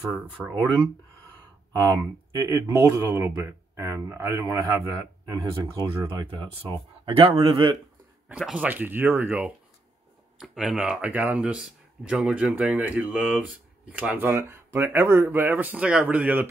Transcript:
for Odin. It molded a little bit, and I didn't want to have that in his enclosure like that. So I got rid of it. That was like a year ago. And I got him this jungle gym thing that he loves. He climbs on it. But ever since I got rid of the other